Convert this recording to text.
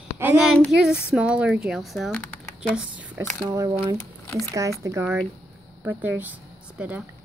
And then here's a smaller jail cell. Just a smaller one. This guy's the guard, but there's Spitta.